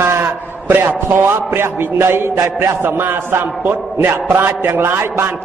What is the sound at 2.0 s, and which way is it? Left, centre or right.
A man's voice, right.